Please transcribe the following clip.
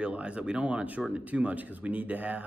Realize that we don't want to shorten it too much because we need to have